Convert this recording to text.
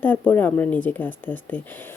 তারপরে আমরা নিজেকে আস্তে আস্তে।